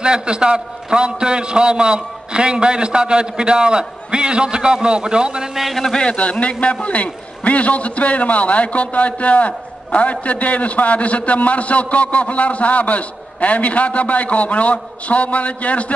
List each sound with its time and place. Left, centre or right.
0.0 s a man's voice: right
5.9 s a man's voice: left